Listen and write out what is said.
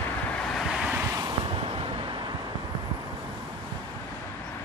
(no speech)